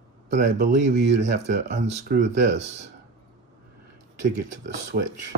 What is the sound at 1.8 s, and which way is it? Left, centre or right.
Speech, right.